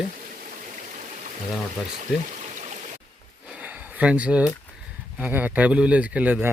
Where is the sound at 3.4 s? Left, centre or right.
Right.